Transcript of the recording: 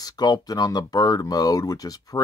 Sculpting on the bird mode, which is